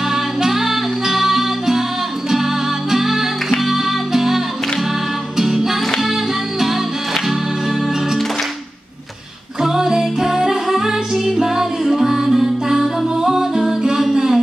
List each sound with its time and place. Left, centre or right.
0.1 s music: centre
5.4 s music: centre
9.6 s music: centre